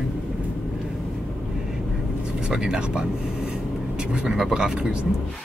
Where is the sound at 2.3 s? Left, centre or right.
Centre.